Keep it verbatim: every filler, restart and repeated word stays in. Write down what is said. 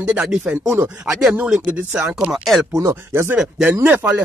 Did that defend uno. And them New Link did say and come and help uno. You see me? They never left.